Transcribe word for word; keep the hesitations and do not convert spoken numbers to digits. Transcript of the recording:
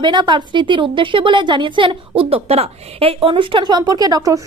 না তার স্মৃতির উদ্দেশ্যে বলে জানিয়েছেন উদ্যোক্তারা। এই অনুষ্ঠান সম্পর্কে ডক্টর।